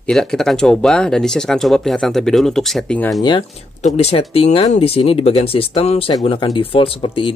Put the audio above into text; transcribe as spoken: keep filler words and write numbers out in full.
Kita, kita akan coba, dan di sini saya akan coba perlihatkan terlebih dahulu untuk settingannya. Untuk di settingan di sini di bagian sistem saya gunakan default seperti ini.